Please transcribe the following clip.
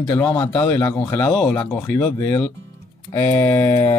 Lo ha matado y lo ha congelado o lo ha cogido del...